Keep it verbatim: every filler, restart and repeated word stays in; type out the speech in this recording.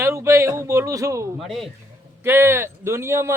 ભાઈ એવું બોલું છું કે દુનિયામાં.